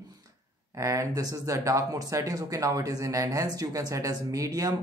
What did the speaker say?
And this is the dark mode settings. Okay, now it is in enhanced. You can set as medium